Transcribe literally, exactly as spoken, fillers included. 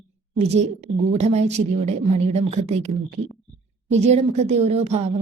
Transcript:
വിജയ് ഒരു ഗൂഢമായ ചിരിയോടെ മണിയുടെ മുഖത്തേക്ക് നോക്കി. വിജയുടെ മുഖത്തെ ഓരോ ഭാവങ്ങളും.